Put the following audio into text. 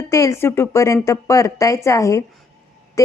तेल सुटूपर्यंत परतायचं आहे.